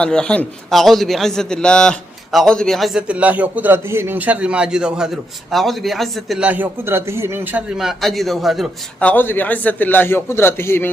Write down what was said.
রহিম। আউযু বিইজ্জাতিল্লাহ, আউযু বিইজ্জাতিল্লাহি ওয়া কুদরাতিহি মিন শাররি মা আজিদু ওয়া উহাযিরু। আউযু বিইজ্জাতিল্লাহি ওয়া কুদরাতিহি মিন শাররি মা আজিদু ওয়া উহাযিরু। আউযু বিইজ্জাতিল্লাহি ওয়া কুদরাতিহি মিন।